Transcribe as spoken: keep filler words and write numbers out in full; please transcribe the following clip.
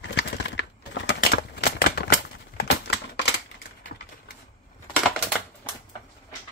(no speech)